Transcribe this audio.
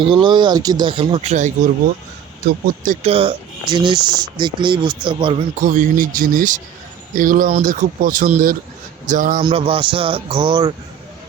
এগুলোই আর কি দেখানোর ট্রাই করব। তো প্রত্যেকটা জিনিস দেখলেই বুঝতে পারবেন খুব ইউনিক জিনিস। এগুলো আমাদের খুব পছন্দের, যারা আমরা বাসা ঘর।